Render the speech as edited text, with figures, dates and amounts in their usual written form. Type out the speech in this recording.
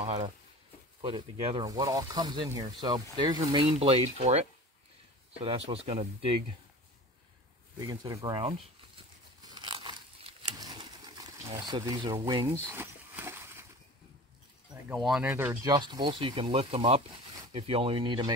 How to put it together and what all comes in here. So there's your main blade for it. So that's what's going to dig into the ground. Like I said, these are wings that go on there. They're adjustable, so you can lift them up if you only need to make